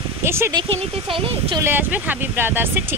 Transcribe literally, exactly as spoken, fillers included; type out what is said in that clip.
এসে দেখে নিতে চাইলে চলে আসবেন হাবিব ব্রাদার্সের। ঠিক।